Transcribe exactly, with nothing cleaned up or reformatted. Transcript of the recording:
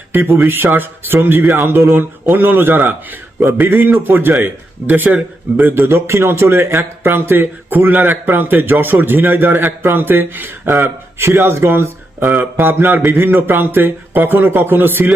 টিপু বিশ্বাস, শ্রমজীবী আন্দোলন, অন্যান্য যারা বিভিন্ন পর্যায়ে দেশের দক্ষিণ অঞ্চলে এক প্রান্তে, খুলনার এক প্রান্তে, যশোর ঝিনাইদহের এক প্রান্তে, সিরাজগঞ্জ, পাবনার বিভিন্ন প্রান্তে, কখনো কখনো সিলেট।